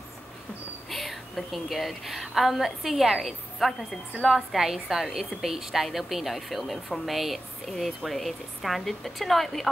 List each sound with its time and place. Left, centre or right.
0.8 s a woman's voice: centre